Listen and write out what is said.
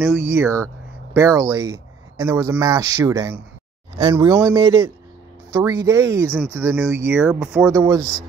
New year, barely, and there was a mass shooting. And we only made it 3 days into the new year before there was